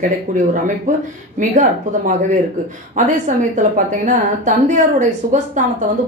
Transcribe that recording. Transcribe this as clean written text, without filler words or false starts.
கிடைக்கக்கூடிய ஒரு அமைப்பு மிக அற்புதமாகவே இருக்குது. அதே சமயத்தில் பார்த்தீங்கன்னா தந்தையாருடைய சுகஸ்தானத்தை வந்து